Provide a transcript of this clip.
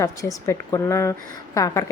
Stuff చేసి పెట్టుకున్న కాకరకాయ.